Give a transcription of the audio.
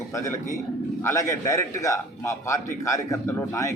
ప్రజలకి, అలాగే డైరెక్ట్గా మా పార్టీ కార్యకర్తలు, నాయకులు.